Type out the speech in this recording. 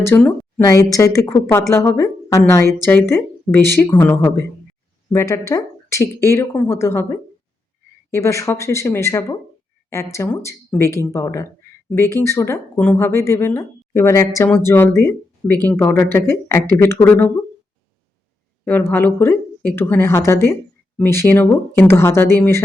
জন্য না এর চাইতে খুব পাতলা হবে আর না এর চাইতে বেশি ঘন হবে। ব্যাটারটা ঠিক এই রকম হতে হবে। এবার সবশেষে মেশাবো 1 চামচ baking powder. Baking soda কোনোভাবেই দেবেন না। এবার 1 চামচ জল দিয়ে বেকিং পাউডারটাকে অ্যাক্টিভেট করে নেব। এবার ভালো করে একটুখানি হাতা দিয়ে মিশিয়ে নেব, কিন্তু হাতা দিয়ে মেশা।